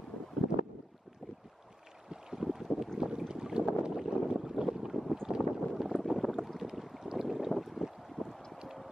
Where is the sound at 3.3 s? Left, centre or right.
Centre.